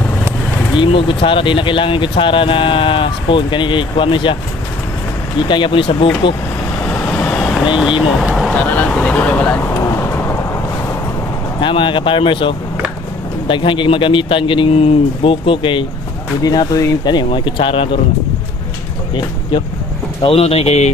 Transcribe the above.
Gimo kutsara, di na kailangan kutsara na spoon kani kay kuan man siya. Gikan gyapon ni sa buko. Ano yung gimo? Kutsara lang, tinidor wala. Na mga ka-farmers oh. Daghan kay magamitan ganing buko kay pwede na to yung kani mga kutsara na to ron. Okay, yo. Kauno to ni kay.